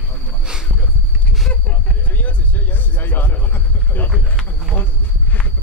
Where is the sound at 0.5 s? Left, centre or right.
Centre.